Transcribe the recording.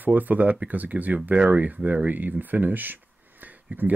Foil for that because it gives you a very, very even finish. You can get